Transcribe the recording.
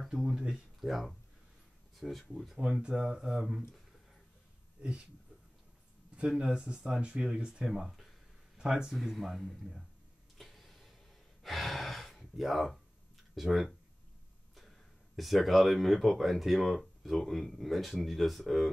Du und ich. Ja, das finde ich gut. Und ich finde, es ist ein schwieriges Thema. Teilst du diese Meinung mit mir? Ja, ich meine, ist ja gerade im Hip-Hop ein Thema, so, und Menschen, die das